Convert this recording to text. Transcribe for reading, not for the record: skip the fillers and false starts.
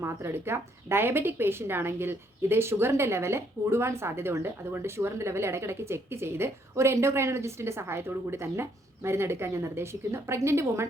മാത്രം എടുക്കുക. Diabetic patient ആണെങ്കിൽ ഇത് ഷുഗറിൻ്റെ ലെവല് കൂടുവാൻ സാധ്യതയുണ്ട്. അതുകൊണ്ട് ഷുഗറിൻ്റെ ലെവൽ ഇടയ്ക്കിടയ്ക്ക് ചെക്ക് ചെയ്ത് ഒരു എൻഡോക്രൈനോളജിസ്റ്റിൻ്റെ സഹായത്തോടു കൂടി തന്നെ മരുന്നെടുക്കാൻ ഞാൻ നിർദ്ദേശിക്കുന്നു. Pregnant woman